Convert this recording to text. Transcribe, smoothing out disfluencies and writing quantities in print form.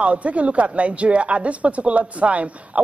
Take a look at Nigeria at this particular time.